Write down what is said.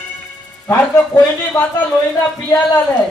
કારણ કે કોઈની માતા લોહીના પિયાલા લે.